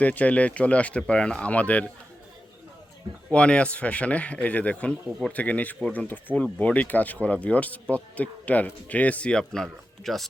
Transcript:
চাইলে চলে আসতে পারেন আমাদের ওয়ান ইয়ার্স ফ্যাশনে। এই যে দেখুন, উপর থেকে নিচ পর্যন্ত ফুল বডি কাজ করা ভিউয়ার্স, প্রত্যেকটার ড্রেসই আপনার জাস্ট।